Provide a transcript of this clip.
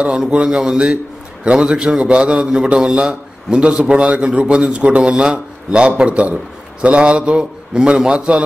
అనుకూలంగా ఉంది. క్రమశిక్షణకు ప్రాధాన్యతనివ్వటం వలన, ముందస్తు ప్రణాళికను రూపొందించుకోవటం వలన లాభపడతారు. సలహాలతో మిమ్మల్ని మార్చాలి.